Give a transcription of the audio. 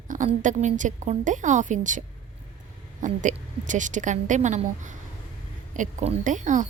అంతకు మించి ఎక్కువ ఉంటే హాఫ్ ఇంచ్ అంతే. చెస్ట్ కంటే మనము ఎక్కువ ఉంటే హాఫ్.